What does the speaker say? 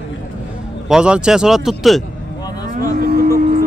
Bozor necha so'rab tutdi?